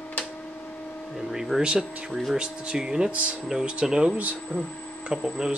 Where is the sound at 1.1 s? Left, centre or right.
Centre.